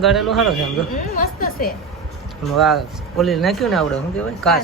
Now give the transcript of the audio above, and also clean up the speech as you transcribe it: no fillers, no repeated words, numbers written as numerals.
ગાડેલો સારો છે આમ તો. મસ્ત છે. આ ઓલી નાખ્યું ને આપણે શું કહેવાય, કાચ.